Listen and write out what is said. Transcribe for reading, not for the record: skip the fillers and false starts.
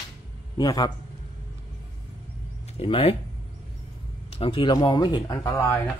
เนี่ยครับ เห็นไหม บางทีเรามองไม่เห็นอันตรายนะ